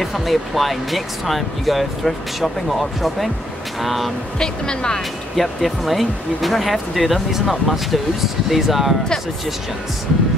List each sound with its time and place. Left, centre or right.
0.0 s speech: centre
4.4 s speech: centre
5.3 s speech: centre